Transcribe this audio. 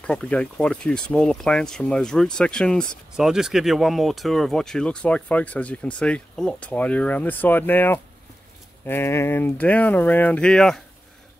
Propagate quite a few smaller plants from those root sections. So I'll just give you one more tour of what she looks like, folks. As you can see, a lot tidier around this side now. And down around here,